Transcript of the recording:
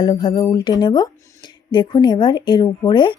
ভালোভাবে উল্টে নেব। দেখুন এবার এর উপরে।